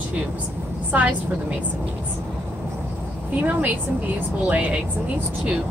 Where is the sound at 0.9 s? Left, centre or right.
Right.